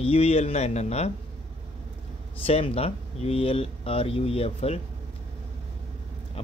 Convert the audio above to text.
யூஎல்னா என்னென்னா சேம் தான், UL R UFL.